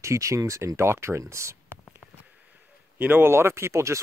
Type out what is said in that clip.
teachings and doctrines. You know, a lot of people just